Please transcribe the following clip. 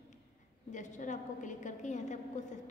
Gesture आपको click करके यहाँ से आपको सिस्टम।